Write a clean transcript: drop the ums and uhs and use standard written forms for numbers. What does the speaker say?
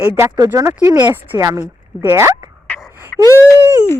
এই দেখ তোর জন্য কি নিয়ে এসেছি আমি, দেখ। এই।